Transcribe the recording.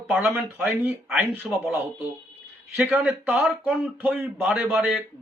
Parliament হয়নি, আইনসভা বলা হতো, সেখানে তার কণ্ঠই বারে বারে।